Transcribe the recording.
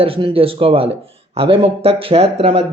దర్శనం చేసుకోవాలి. అవిముక్త క్షేత్ర.